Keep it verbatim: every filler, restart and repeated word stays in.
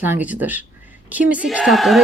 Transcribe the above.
Başlangıcıdır. Kimisi kitaplara.